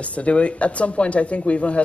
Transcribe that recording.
Yesterday. At some point, I think we even heard